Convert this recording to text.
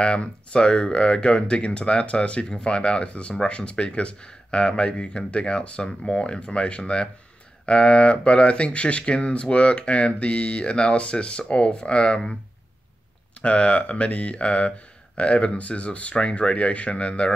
So go and dig into that, see if you can find out if there's some Russian speakers. Maybe you can dig out some more information there. But I think Shishkin's work and the analysis of many evidences of strange radiation and their